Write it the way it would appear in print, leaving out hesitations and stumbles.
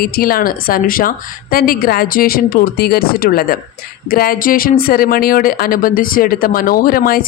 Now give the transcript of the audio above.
IITയിലാണ് സനുഷ തന്റെ graduation പൂർത്തീകരിച്ചിട്ടുള്ളത്. Graduation സെറിമണിയോട് അനുബന്ധിച്ച് എടുത്ത മനോഹരമായ.